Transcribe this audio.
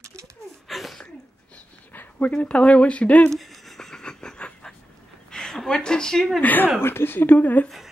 We're going to tell her what she did. What did she even do? What did she do, guys?